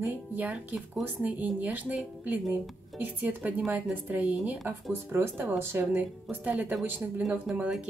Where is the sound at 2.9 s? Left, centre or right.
Right.